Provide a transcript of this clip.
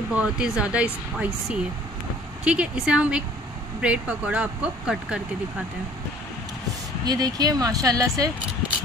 बहुत ही ज़्यादा स्पाइसी है। ठीक है, इसे हम एक ब्रेड पकौड़ा आपको कट करके दिखाते हैं। ये देखिए माशाल्लाह से।